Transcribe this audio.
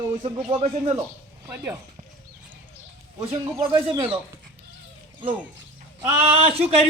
ઓશંકુ પગે છે મેલો. ઓશંકુ પગે છે મેલો. લો. આ શું કર્યું?